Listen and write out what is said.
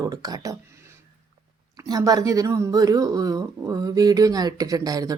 കൊടുക്കാം കേട്ടോ. ഞാൻ പറഞ്ഞു ഇതിനു മുമ്പ് ഒരു വീഡിയോ ഞാൻ ഇട്ടിട്ടുണ്ടായിരുന്നു.